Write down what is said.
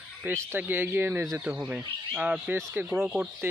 পেজটাকে এগিয়ে নিয়ে যেতে হবে। আর পেজকে গ্রো করতে।